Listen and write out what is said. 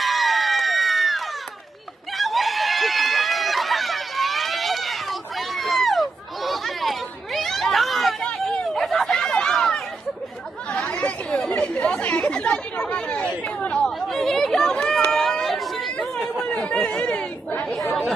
Here you go.